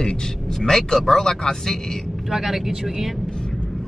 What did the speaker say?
It's makeup, bro, like I said. Do I gotta get you again?